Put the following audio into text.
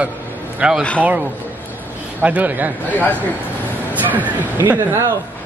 That was horrible. I do it again. I need ice cream. You need it now.